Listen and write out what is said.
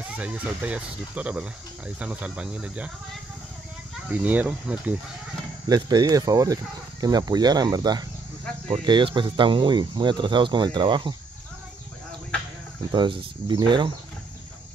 Ahí esas bellas suscriptoras, ¿verdad? Ahí están los albañiles ya. Vinieron, les pedí de favor de que me apoyaran, ¿verdad? Porque ellos pues están muy, muy atrasados con el trabajo. Entonces vinieron.